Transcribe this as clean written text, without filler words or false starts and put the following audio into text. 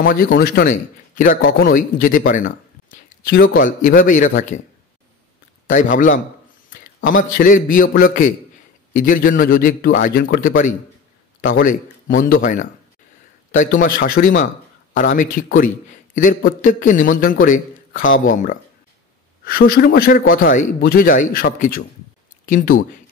সামাজিক অনুষ্ঠানে এরা কখনোই যেতে পারে না, চিরকাল এভাবে এরা থাকে। তাই ভাবলাম আমার ছেলের বিয়ে উপলক্ষে এদের জন্য যদি একটু আয়োজন করতে পারি তাহলে মন্দ হয় না। তাই তোমার শাশুড়ি মা আর আমি ঠিক করি এদের প্রত্যেককে নিমন্ত্রণ করে খাওয়াবো আমরা। শ্বশুরমশাইয়ের কথায় বুঝে যায় সব কিছু, কিন্তু।